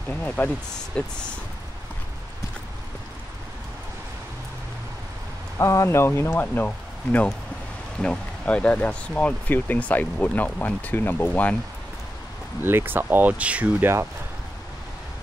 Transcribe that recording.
Bad, but it's no, you know what? No, no, no. All right, there are small few things I would not want to. Number one, legs are all chewed up.